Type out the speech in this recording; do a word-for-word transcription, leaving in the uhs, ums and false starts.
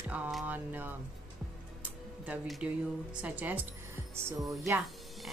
On uh, the video you suggest. So yeah.